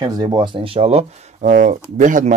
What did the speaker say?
Хеле зебо аст, иншааллоҳ, беҳад.